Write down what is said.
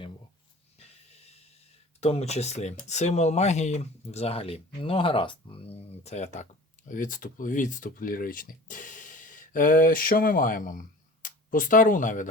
В тому числі. Символ магії взагалі. Ну, гаразд, це я так. Відступ ліричний. Що ми маємо? Пуста руна.